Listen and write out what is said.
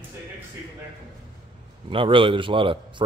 Not really. There's a lot of